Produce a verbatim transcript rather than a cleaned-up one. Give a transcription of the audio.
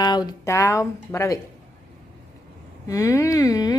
E tal. Bora ver. Hum.